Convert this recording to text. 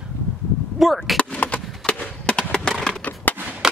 Work!